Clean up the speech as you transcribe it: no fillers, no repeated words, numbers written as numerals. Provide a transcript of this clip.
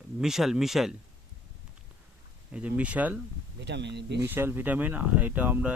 মিশাল, এই যে মিশাল ভিটামিন, মিশাল ভিটামিন, এটা আমরা।